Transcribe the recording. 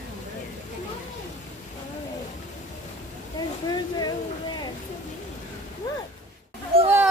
There's birds right over there. Look. Whoa.